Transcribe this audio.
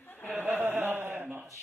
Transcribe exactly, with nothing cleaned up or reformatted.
I love that much.